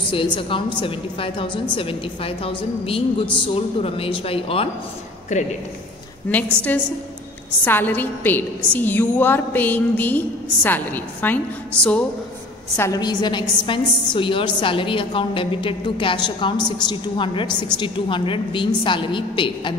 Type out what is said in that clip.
Sales account 75,000, 75,000 being goods sold to Rameshbhai on credit. Next is salary paid. See, you are paying the salary, fine. So salary is an expense, so your salary account debited to cash account 6,200, 6,200 being salary paid. And